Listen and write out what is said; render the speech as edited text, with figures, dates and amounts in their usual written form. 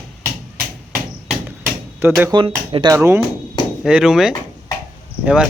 তো দেখুন এটা রুম, এই রুমে এবার।